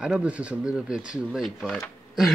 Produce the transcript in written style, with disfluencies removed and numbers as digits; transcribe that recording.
I know this is a little bit too late, but.